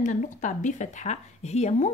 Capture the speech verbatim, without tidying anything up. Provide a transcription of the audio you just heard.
أن النقطة B فتحة هي.